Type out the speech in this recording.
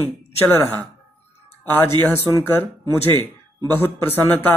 चल रहा। आज यह सुनकर मुझे बहुत प्रसन्नता।